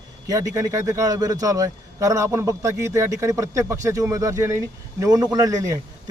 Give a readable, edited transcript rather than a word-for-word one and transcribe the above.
की या ठिकाणी काहीतरी काळाबेरं चालू आहे. कारण आपण बघता की इथं या ठिकाणी प्रत्येक पक्षाचे उमेदवार जे निवडणूक लढलेली आहे.